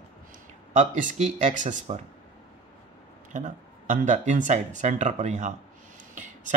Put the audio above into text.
अब इसकी एक्सेस पर, है ना, अंदर इनसाइड सेंटर पर, यहाँ।